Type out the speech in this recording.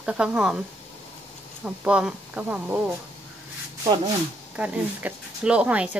กับผักหอม หอมป้อมกับหอมโบ้ ก่อนอื่น ก่อนอื่นก็โละหอยซะ